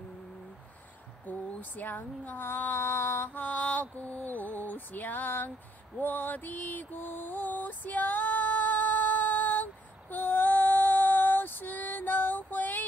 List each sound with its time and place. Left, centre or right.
1.2 s speech: left
5.9 s mantra: left